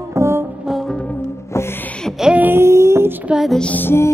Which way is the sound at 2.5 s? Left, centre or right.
Right.